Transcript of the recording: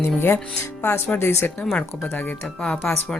ನಿಮಗೆ password ರೀಸೆಟ್ನ ಮಾಡ್ಕೋಬೋದಾಗಿರುತ್ತೆ. Password.